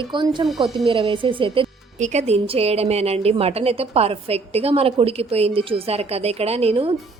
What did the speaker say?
కొంచెం కొత్తిమీర వేసేసి అయితే ఇక దించేయడమేనండి. మటన్ అయితే పర్ఫెక్ట్గా మనకు ఉడికిపోయింది. చూసారు కదా, ఇక్కడ నేను